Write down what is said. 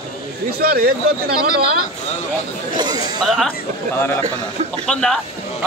ఈశ్వర్ ఏం ఒక్కుందా?